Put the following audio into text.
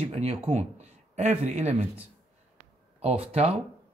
أن يكون every element of tau.